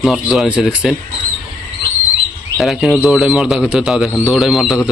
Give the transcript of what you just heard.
নর জোড়া নিচে দেখছেন। এরা কিন্তু দৌড়াই মর্দা করতে, তাও দেখেন দৌড়াই মর্দা করতে।